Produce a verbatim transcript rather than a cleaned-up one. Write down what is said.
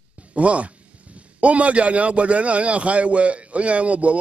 Hàn. Ó má gà ní agbọ̀dọ̀ náà yàn ká ẹwẹ́ onye ẹ̀wọ̀n bọ̀.